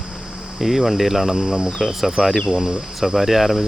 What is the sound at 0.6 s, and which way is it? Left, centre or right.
Speech, centre.